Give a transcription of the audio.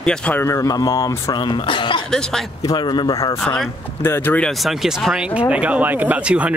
You guys probably remember my mom from this way. You probably remember her from the Dorito Sunkist prank. They got like about 200